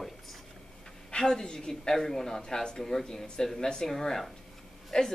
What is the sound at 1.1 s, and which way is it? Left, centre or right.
Speech, centre.